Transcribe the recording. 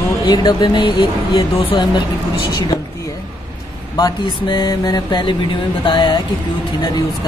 तो एक डब्बे में ये 200 ml की पूरी शीशी डलती है। बाकी इसमें मैंने पहले वीडियो में बताया है कि क्यों थिनर यूज़।